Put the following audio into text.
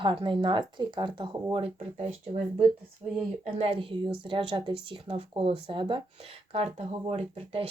Гарний настрій. Карта говорить про те, що ви будете своєю енергією заряджати всіх навколо себе. Карта говорить про те,